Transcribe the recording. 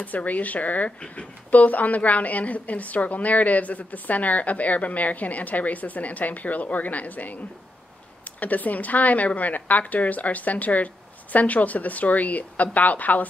Its erasure, both on the ground and in historical narratives, is at the center of Arab American anti-racist and anti-imperial organizing. At the same time, Arab American actors are central to the story about Palestine.